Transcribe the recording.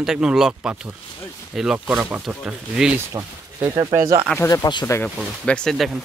একদম লক পাথর, এই লক করা পাথরটা রিয়েল স্টোন। তো এটার প্রাইস 8500 টাকা পড়বে। ব্যাক সাইড দেখেন।